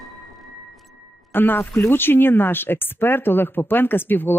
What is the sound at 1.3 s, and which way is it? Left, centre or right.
Speech, left.